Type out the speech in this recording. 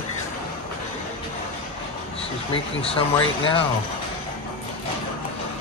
She's making some right now.